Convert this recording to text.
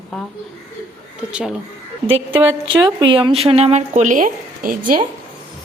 তো চলো, দেখতে পাচ্ছ প্রিয়ম সোনা আমার কোলে, এই যে।